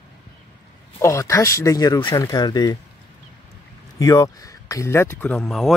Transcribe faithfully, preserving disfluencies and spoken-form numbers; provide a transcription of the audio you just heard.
آتش دیگه روشن کرده یا قلت کدام مواد.